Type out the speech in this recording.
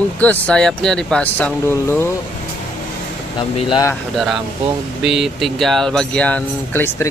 Bungkus sayapnya dipasang dulu. Alhamdulillah udah rampung. Tinggal bagian klistrik.